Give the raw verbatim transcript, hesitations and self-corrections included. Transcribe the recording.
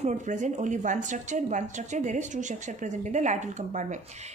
Node present, only one structure, one structure, there is two structure present in the lateral compartment.